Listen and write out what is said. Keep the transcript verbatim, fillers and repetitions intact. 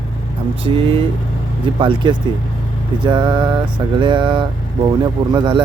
आमची जी पालखी असते तिच्या सगळ्या भोवण्या पूर्ण झाल्या.